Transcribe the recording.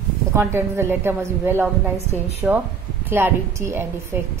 The content of the letter must be well organized to ensure clarity and effectiveness.